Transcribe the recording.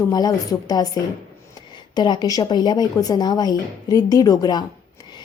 तुम्हाला उत्सुकता असेल. तर राकेशच्या पहिल्या बायकोचं नाव आहे रिद्धी डोगरा.